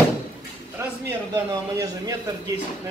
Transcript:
Размер данного манежа 1,10 м на